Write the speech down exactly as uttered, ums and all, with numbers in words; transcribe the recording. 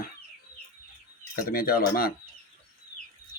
ไข่ตัวเมียจะอร่อยมาก